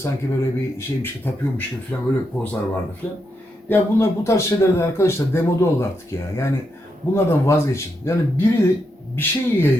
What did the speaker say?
Sanki böyle bir şeymiş gibi tapıyormuş gibi falan böyle pozlar vardı falan. Ya bunlar bu tarz şeyler de arkadaşlar demode oldu artık ya. Yani bunlardan vazgeçin. Yani biri bir şey.